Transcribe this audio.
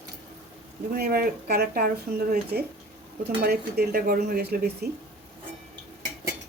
দেখুন এবার কালারটা আরও সুন্দর হয়েছে। প্রথমবার একটু তেলটা গরম হয়ে গেছিলো বেশি।